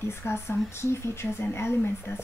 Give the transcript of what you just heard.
Discuss some key features and elements that